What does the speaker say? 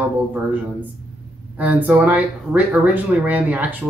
Versions. And so when I originally ran the actual